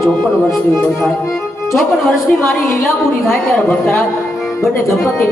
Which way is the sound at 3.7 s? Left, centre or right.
Centre.